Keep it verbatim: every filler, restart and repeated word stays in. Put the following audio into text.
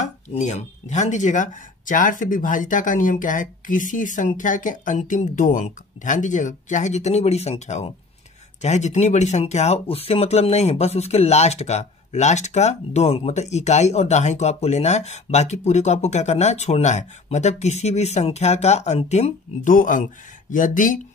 नियम ध्यान दीजिएगा, चार से विभाज्यता का नियम क्या है, किसी संख्या के अंतिम दो अंक, ध्यान दीजिएगा, चाहे जितनी बड़ी संख्या हो, चाहे जितनी बड़ी संख्या हो उससे मतलब नहीं है, बस उसके लास्ट का लास्ट का दो अंक, मतलब इकाई और दहाई को आपको लेना है, बाकी पूरे को आपको क्या करना है, छोड़ना है। मतलब किसी भी संख्या का अंतिम दो अंक यदि।